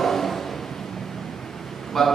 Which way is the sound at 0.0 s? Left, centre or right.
Centre.